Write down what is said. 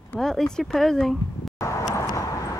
Well, at least you're posing.